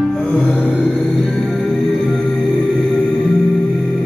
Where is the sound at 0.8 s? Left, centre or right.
Centre.